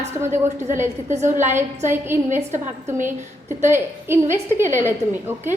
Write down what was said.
पास्टमध्ये गोष्टी झालेल्या, तिथं जो लाईफचा एक इन्व्हेस्ट भाग तुम्ही तिथं इन्व्हेस्ट केलेला आहे तुम्ही, ओके.